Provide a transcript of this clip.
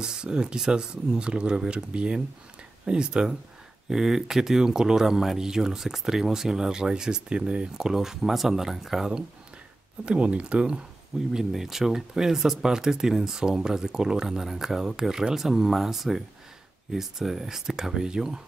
Quizás no se logra ver bien. Ahí está. Que tiene un color amarillo en los extremos y en las raíces tiene color más anaranjado. Bastante bonito, muy bien hecho. También estas partes tienen sombras de color anaranjado que realzan más este cabello.